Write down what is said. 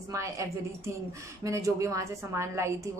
My everything. मैंने जो भी वहाँ से सामान लाई थी।